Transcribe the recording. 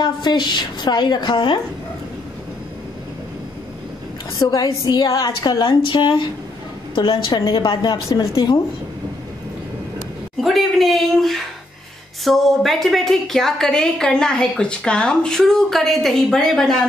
Fish fry रखा है। So guys ये आज का लंच है, तो लंच करने के बाद मैं आपसे मिलती हूँ। Good evening. सो बैठे बैठे क्या करें, करना है कुछ काम, शुरू करें दही बड़े बनाना।